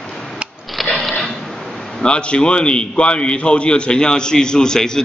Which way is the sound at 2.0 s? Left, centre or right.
Left.